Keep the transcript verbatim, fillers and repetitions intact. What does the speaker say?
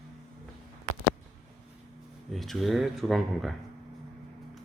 이쪽에 주방 공간.